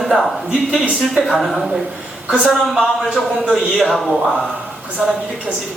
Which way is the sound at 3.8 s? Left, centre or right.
Centre.